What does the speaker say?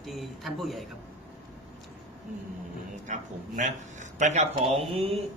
ดีท่านผู้ใหญ่ครับ ครับผมนะแฟนคลับของ